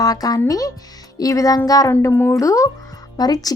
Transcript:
పాకాన్ని ఈ విధంగా 2-3 మరి.